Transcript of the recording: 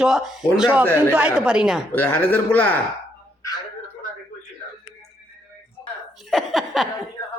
সব কিন্তু আইতে পারি না। ওই হারেজের পোলা।